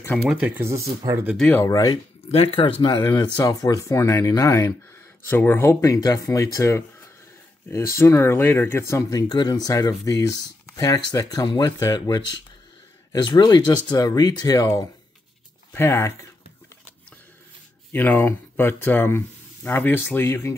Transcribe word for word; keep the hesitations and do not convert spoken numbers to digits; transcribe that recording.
Come with it, 'cause this is part of the deal, right? That card's not in itself worth four ninety-nine. So we're hoping definitely to sooner or later get something good inside of these packs that come with it, which is really just a retail pack, you know, but um, obviously you can